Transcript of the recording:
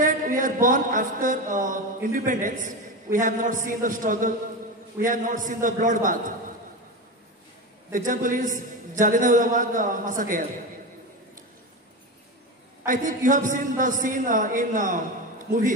That we are born after independence, we have not seen the struggle, we have not seen the bloodbath. The example is Jallianwala Bagh massacre. I think you have seen the scene in movies.